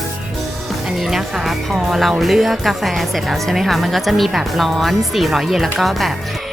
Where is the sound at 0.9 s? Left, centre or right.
Centre.